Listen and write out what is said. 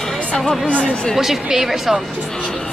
I love her music. What's your favourite song?